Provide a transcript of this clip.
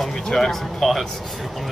Hungry Jack's and Pots on.